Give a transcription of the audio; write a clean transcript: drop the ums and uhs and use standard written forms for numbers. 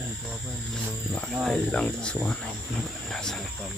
La ilaha illallah, subhanallah.